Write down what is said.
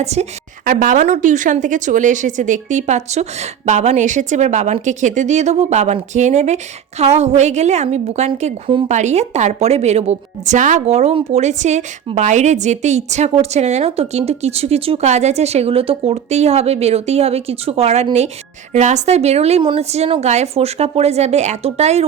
আছে। আর বাবানও টিউশন থেকে চলে এসেছে, দেখতেই পাচ্ছ বাবান এসেছে। এবার বাবানকে খেতে দিয়ে দেবো, বাবান খেয়ে নেবে। খাওয়া হয়ে গেলে আমি বুকানকে ঘুম পাড়িয়ে তারপরে বেরোবো। যা গরম পড়েছে, বাইরে যেতে ইচ্ছা করছে না জানো তো, কিন্তু কিছু কিছু কাজ আছে সেগুলো তো করতেই হবে, বেরোতেই হবে, কিছু করার নেই। রাস্তায় বেরোলেই মনে হচ্ছে যেন গায়ে ফোসকা পড়ে যাবে, এতটাই।